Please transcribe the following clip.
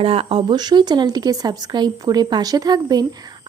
অবশ্যই চ্যানেলটিকে সাবস্ক্রাইব করে পাশে থাকবেন।